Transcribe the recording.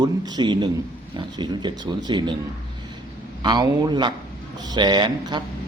041นะ407041เอาหลักแสนครับ